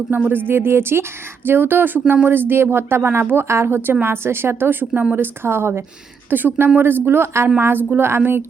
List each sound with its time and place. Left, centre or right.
0.2 s a woman's voice: right